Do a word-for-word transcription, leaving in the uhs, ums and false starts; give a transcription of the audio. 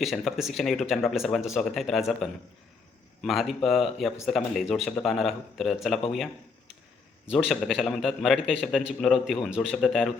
शिक्षण फक्त शिक्षण या यूट्यूब चॅनलवर आपल्या सर्वांचं स्वागत आहे. तर आज आपण महादीप अ, या पुस्तकामधले जोडशब्द पाहणार आहोत. तर चला पाहूया, जोडशब्द कशाला म्हणतात. मराठीत काही शब्दांची पुनरावृत्ती होऊन जोडशब्द तयार होतात.